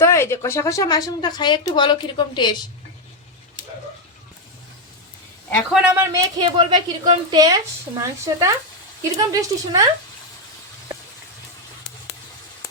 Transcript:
তো এই যে কষা কষা মাশরুমটা খাই একটু বলো কিরকম টেস্ট। এখন আমার মেয়ে খেয়ে বলবে কিরকম টেস্ট মাংসটা, কিরকম টেস্টি শোনা।